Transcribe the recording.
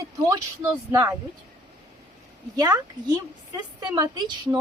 Точно знають, як їм систематично.